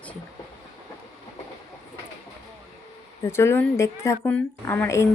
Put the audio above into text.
তো চলুন দেখতে থাকুন আমার।